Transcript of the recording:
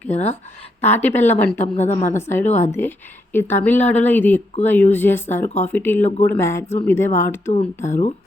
చక్కెర, తాటి బెల్లం అంటాం కదా మన సైడు, అదే. ఇది తమిళనాడులో ఇది ఎక్కువగా యూజ్ చేస్తారు. కాఫీ టీల్లో కూడా మ్యాక్సిమం ఇదే వాడుతూ ఉంటారు.